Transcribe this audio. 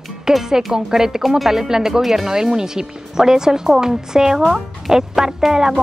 Que se concrete como tal el plan de gobierno del municipio. Por eso el Concejo es parte de la